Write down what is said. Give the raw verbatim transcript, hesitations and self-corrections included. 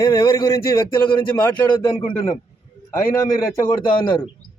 మేము ఎవరి గురించి, వ్యక్తుల గురించి మాట్లాడొద్దు అనుకుంటున్నాం. అయినా మీరు రెచ్చగొడతా ఉన్నారు.